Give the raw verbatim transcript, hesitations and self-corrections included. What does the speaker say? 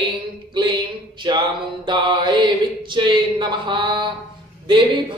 क्लीं चामुंडाय विच्चे नमः। देवी।